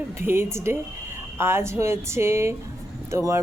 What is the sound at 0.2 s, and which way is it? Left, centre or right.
Speech, right.